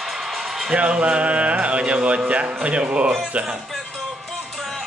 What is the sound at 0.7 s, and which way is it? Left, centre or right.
Speech, right.